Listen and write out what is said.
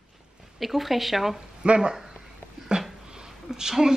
Ik hoef geen sjaal. Nee, maar... Sander.